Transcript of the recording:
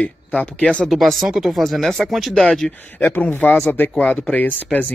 Tá? Porque essa adubação que eu estou fazendo, essa quantidade, é para um vaso adequado para esse pezinho.